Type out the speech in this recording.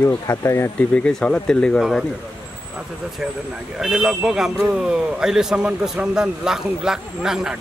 यो खाता यहाँ टिपेकै छ होला, त्यसले गर्दा नि। 5,000 6,000 नाघ्यो। अहिले लगभग हाम्रो अहिलेसम्मको श्रमदान लाखौँ लाख नाग्न।